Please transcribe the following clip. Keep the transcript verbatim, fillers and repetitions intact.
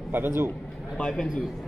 百分之五。百分之五。